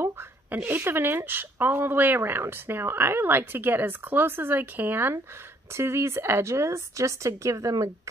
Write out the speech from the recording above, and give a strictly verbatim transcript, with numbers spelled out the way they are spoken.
An eighth of an inch all the way around. Now I like to get as close as I can to these edges just to give them a